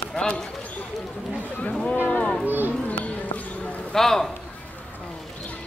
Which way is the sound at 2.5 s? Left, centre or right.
Right.